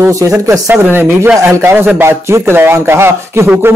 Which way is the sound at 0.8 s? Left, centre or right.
Right.